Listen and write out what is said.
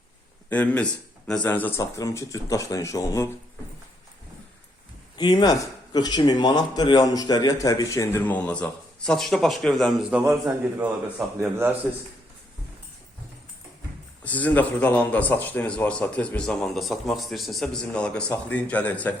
Evimiz nəzərinizə çatdırım ki, cütdaşla inşa olunub. Qiymət 42 min manatdır. Real müştəriyə təbii ki, endirim olunacaq. Satışda başqa evlərimiz də var. Zəng edib əlaqə saxlaya bilərsiniz. Sizin də Xırdalanda satışda eviniz varsa, tez bir zamanda satmaq istəyirsinizsə, bizimlə əlaqə saxlayın, gələk çəkiliş.